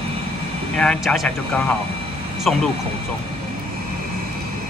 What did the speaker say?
你看夹起来就刚好送入口中。